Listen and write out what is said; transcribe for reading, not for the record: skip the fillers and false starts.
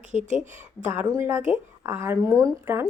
খেতে দারুণ লাগে আর মন প্রাণ।